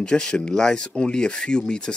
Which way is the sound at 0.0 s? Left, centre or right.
Centre.